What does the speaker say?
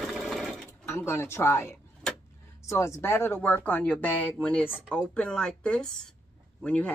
I'm going to try it. So it's better to work on your bag when it's open like this, when you have.